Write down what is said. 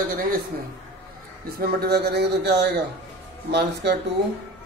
करेंगे इसमें मल्टीप्लाई करेंगे तो क्या आएगा, माइनस का 2।